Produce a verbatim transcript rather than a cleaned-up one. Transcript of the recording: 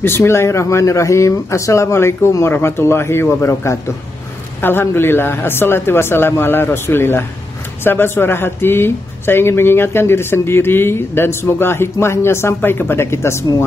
Bismillahirrahmanirrahim. Assalamualaikum warahmatullahi wabarakatuh. Alhamdulillah, assalatu wassalamu ala rasulillah. Sahabat Suara Hati, saya ingin mengingatkan diri sendiri dan semoga hikmahnya sampai kepada kita semua.